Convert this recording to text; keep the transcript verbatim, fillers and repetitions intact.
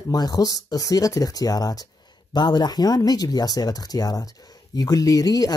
ما يخص صيغة الاختيارات، بعض الأحيان ما يجيب لي صيغة اختيارات، يقول لي.